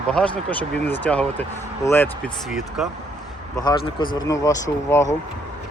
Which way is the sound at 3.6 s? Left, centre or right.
Centre.